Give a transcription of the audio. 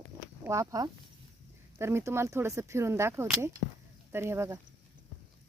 वाफा. तर मी तुम्हाला थोडंसं फिरून दाखवते. तर हे बघा.